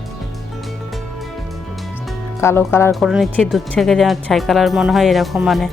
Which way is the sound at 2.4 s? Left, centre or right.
Centre.